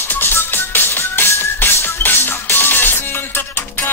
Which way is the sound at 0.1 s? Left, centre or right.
Left.